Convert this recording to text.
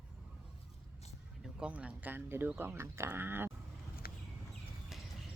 เดี๋ยวดูกล้องหลังกัน เดี๋ยวดูกล้องหลังกัน